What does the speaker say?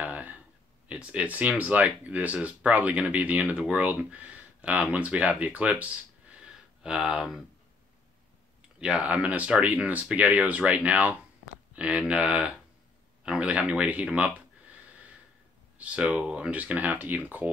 It seems like this is probably going to be the end of the world once we have the eclipse. Yeah, I'm going to start eating the SpaghettiOs right now, and I don't really have any way to heat them up, so I'm just going to have to eat them cold.